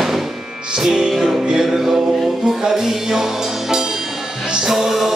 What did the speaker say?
Si yo pierdo tu cariño, solo.